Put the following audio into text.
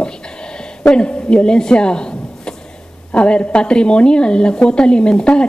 Bueno, violencia, a ver, patrimonial, la cuota alimentaria.